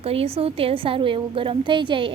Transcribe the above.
કરીશું. તેલ સારું એવું ગરમ થઈ જાય.